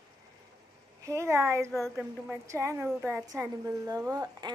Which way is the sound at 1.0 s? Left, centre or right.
Centre.